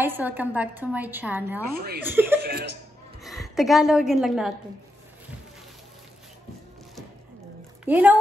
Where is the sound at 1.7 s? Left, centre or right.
Right.